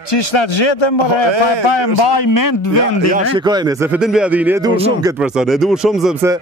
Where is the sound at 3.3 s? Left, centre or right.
Centre.